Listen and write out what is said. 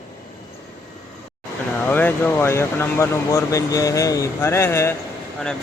અને હવે જો એક નંબરનું બોરબેલ જે છે એ ફરે છે અને.